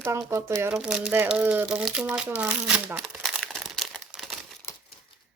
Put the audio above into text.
다음 것도 열어보는데 너무 조마조마합니다.